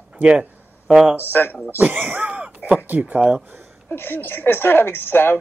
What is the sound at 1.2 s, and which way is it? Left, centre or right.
Speech, left.